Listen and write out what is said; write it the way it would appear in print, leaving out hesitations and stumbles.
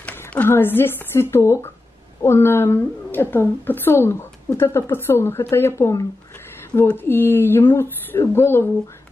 Ага, здесь цветок. Он, это подсолнух. Вот это подсолнух, это я помню. Вот, и ему голову.